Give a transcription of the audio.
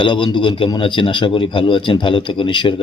Hello বন্ধুগণ, কেমন আছেন? আশা করি ভালো আছেন। ভালো থাকুন, ঈশ্বর।